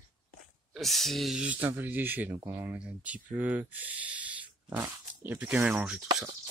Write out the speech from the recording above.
C'est juste un peu les déchets, donc on va en mettre un petit peu. Ah, il n'y a plus qu'à mélanger tout ça.